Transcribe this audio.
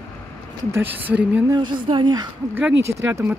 Тут дальше современное уже здание. Вот граничит рядом.